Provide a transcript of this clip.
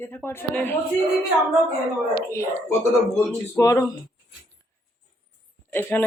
কতটা বলছিস? গরম এখানে।